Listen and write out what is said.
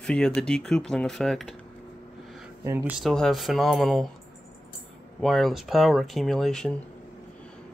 Via the decoupling effect. And we still have phenomenal wireless power accumulation.